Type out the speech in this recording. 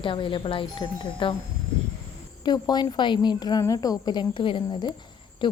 Available ആയിട്ടുണ്ട് കേട്ടോ. 2.5 മീറ്ററാണ് ടോപ്പ് ലെങ്ത് വരുന്നത്.